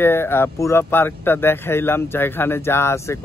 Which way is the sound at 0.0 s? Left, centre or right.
Centre.